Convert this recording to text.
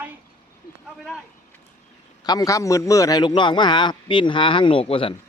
ค่ำๆ มืดๆ ให้ลูกน้องมาหาปีนหาฮังนกว่าซั่น